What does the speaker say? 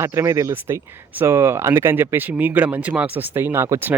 మాత్రమే తెలుస్తాయి. సో అందుకని చెప్పేసి మీకు కూడా మంచి మార్క్స్ వస్తాయి నాకు వచ్చిన.